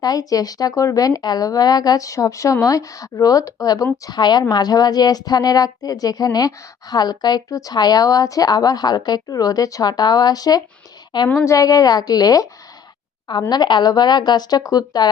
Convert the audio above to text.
তাই চেষ্টা করবেন অ্যালোভেরা গাছ সবসময় রোদ এবং ছায়ার মাঝামাঝি স্থানে রাখতে, যেখানে হালকা একটু ছায়াও আছে আবার হালকা একটু রোদের ছটাও আসে। এমন জায়গায় রাখলে আপনার অ্যালোভেরা গাছটা খুব।